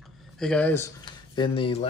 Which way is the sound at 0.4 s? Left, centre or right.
Centre.